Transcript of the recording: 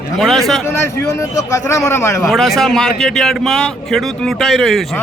મોડાસા ખેડૂતોના જીવનને તો કચરામાં રમાડવા. મોડાસા માર્કેટ યાર્ડમાં ખેડૂત લૂંટાઈ રહ્યો છે.